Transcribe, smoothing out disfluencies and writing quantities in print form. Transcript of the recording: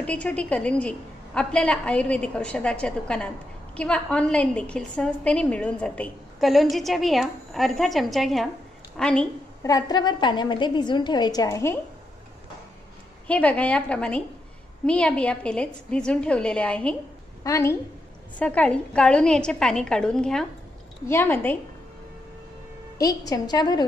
छोटी छोटी कलंजी आपल्याला आयुर्वेदिक औषधाच्या दुकानात किंवा ऑनलाईन देखील सहजतेने मिळून जाते. कलोंजीच्या बिया अर्धा चमचा घ्या आणि रात्रभर पाण्यामध्ये भिजवून ठेवायचे आहे. हे बघा, याप्रमाणे मी या बिया पहिलेच भिजून ठेवलेल्या आहे आणि सकाळी गाळून याचे पाणी काढून घ्या. यामध्ये 1 चमचा भरून.